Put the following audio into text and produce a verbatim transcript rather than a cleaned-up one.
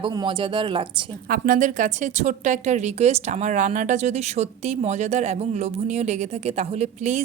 এবং মজাদার লাগছে। আপনাদের কাছে ছোট্ট একটা রিকোয়েস্ট, আমার রান্নাটা যদি সত্যিই মজাদার এবং লোভনীয় লেগে থাকে তাহলে প্লিজ।